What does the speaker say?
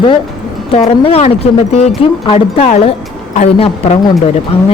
ഇത് തുറന്ന് കാണിക്കുമ്പോഴത്തേക്കും അടുത്ത ആൾ അതിനപ്പുറം കൊണ്ടുവരും. അങ്ങനെ.